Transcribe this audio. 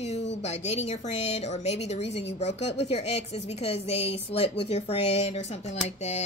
You by dating your friend, or maybe the reason you broke up with your ex is because they slept with your friend or something like that.